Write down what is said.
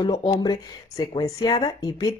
Hombre secuenciada y Big.